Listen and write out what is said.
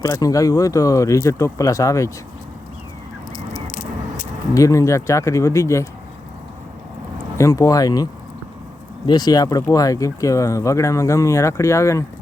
ક્લાસની ગાયું હોય તો result top class આવે જ. ગીરની જરાક ચાકરી વધી જાય એમ પોહાય નહીં. દેશી આપણે પોહાય, કેમ કે વગડામાં ગમે ત્યાં રખડી આવે ને.